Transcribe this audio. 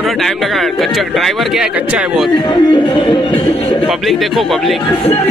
थोड़ा टाइम लगा, कच्चा ड्राइवर क्या है, कच्चा है बहुत। पब्लिक देखो पब्लिक।